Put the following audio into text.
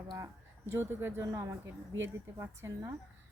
বাবা যৌতুকের জন্য আমাকে বিয়ে দিতে পারছেন না।